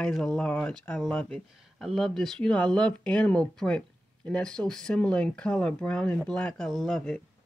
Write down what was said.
A large. I love it. I love this. You know, I love animal print, and that's so similar in color, brown and black. I love it.